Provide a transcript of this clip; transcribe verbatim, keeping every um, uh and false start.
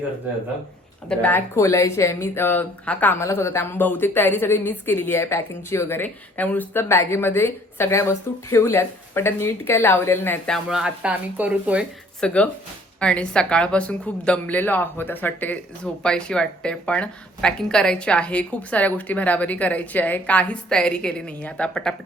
करतोय आता. आता बॅग खोलायची आहे. मी अं, हा कामालाच होता, त्यामुळे बहुतेक तयारी सगळी मीच केलेली आहे पॅकिंगची वगैरे. त्यामुळे नुसतं बॅगेमध्ये सगळ्या वस्तू ठेवल्यात, पण त्या नीट काय लावलेल्या नाहीत. त्यामुळं आता आम्ही करतोय सगळं. आणि सकाळपासून खूप दमलेलो आहोत, असं वाटते झोपायशी वाटते, पण पॅकिंग करायची आहे, खूप साऱ्या गोष्टी भराभरी करायची आहे. काहीच तयारी केली नाही. आता पटापट.